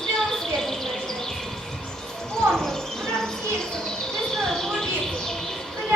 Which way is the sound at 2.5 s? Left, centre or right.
Centre.